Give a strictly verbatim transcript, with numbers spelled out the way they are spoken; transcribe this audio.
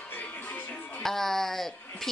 Uh,